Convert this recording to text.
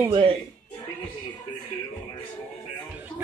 It.